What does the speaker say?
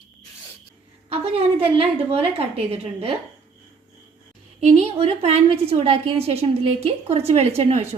അപ്പോൾ ഞാനിതെല്ലാം ഇതുപോലെ കട്ട് ചെയ്തിട്ടുണ്ട്. ഇനി ഒരു പാൻ വെച്ച് ചൂടാക്കിയതിന് ശേഷം ഇതിലേക്ക് കുറച്ച് വെളിച്ചെണ്ണ ഒഴിച്ചു.